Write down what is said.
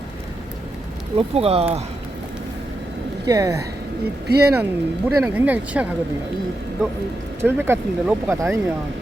로프가 이게 이 비에는 물에는 굉장히 취약하거든요. 이 절벽 같은데 로프가 다니면.